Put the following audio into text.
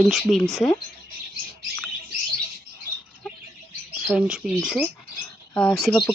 French beans, சிவப்பு.